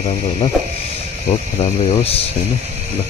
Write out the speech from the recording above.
राम्रो होला, होप राम्रै होस् होइन। ल।